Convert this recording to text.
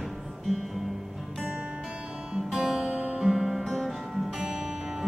(no speech)